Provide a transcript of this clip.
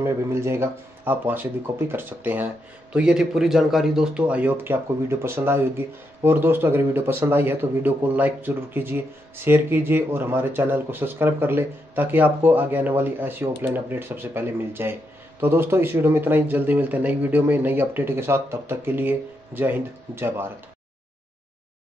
में भी मिल जाएगा, आप वहां से भी कॉपी कर सकते हैं। तो ये थी पूरी जानकारी दोस्तों। I hope कि आपको वीडियो पसंद आई होगी। और दोस्तों अगर वीडियो पसंद आई है तो वीडियो को लाइक ज़रूर कीजिए, शेयर कीजिए और हमारे चैनल को सब्सक्राइब कर ले ताकि आपको आगे आने वाली ऐसी ऑफलाइन अपडेट सबसे पहले मिल जाए। तो दोस्तों इस वीडियो में इतना ही, जल्दी मिलते हैं नई वीडियो में नई अपडेट के साथ। तब तक के लिए जय हिंद, जय भारत।